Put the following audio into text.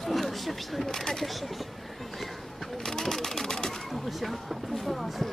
有视频，我看这视频。不行。